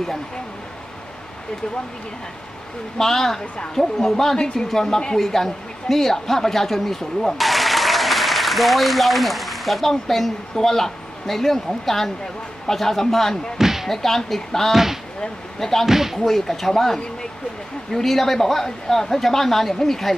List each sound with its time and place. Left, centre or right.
3.0 s a woman's voice: centre
13.6 s slam: centre
13.8 s a woman's voice: centre
14.7 s speech: centre
16.3 s a woman's voice: centre